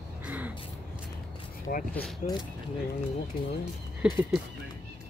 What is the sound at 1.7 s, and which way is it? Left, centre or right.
Speech, left.